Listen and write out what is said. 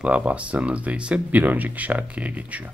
Bastığınızda ise bir önceki şarkıya geçiyor.